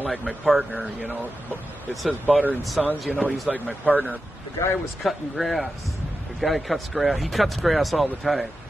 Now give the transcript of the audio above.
Like my partner, you know. It says Butter and Sons, you know, he's like my partner. The guy was cutting grass. The guy cuts grass. He cuts grass all the time.